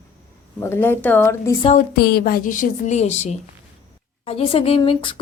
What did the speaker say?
बघलंय तर दिसा होती भाजी शिजली अशी. भाजी सगळी मिक्स.